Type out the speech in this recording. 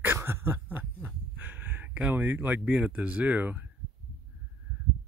Kind of like being at the zoo.